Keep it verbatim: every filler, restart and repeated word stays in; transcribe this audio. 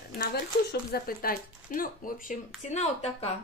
Наверху, щоб запитати. Ну, в общем, ціна отака.